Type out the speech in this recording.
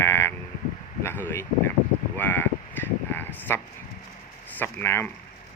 การ ระเหยนะครับหรือว่า ซับน้ำ